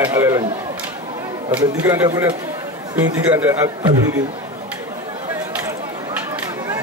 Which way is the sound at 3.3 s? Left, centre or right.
Centre.